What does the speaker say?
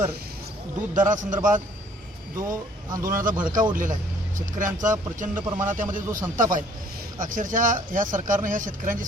दूध दरासंदर्भात जो आंदोलनाचा भडका उडलेला आहे, शेतकऱ्यांचा प्रचंड प्रमाणात त्यामध्ये जो संताप आहे, अक्षरशः ह्या सरकारनं ह्या शेतकऱ्यांची.